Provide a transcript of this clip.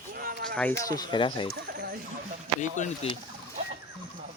Size তো সেরা size. এই করে নিতে।